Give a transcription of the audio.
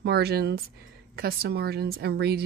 margins, custom margins, and redo.